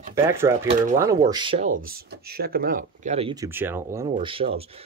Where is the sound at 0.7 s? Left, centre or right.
Right.